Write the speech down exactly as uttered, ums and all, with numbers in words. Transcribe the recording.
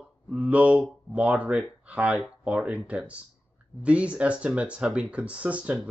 low, moderate, high, or intense. These estimates have been consistent.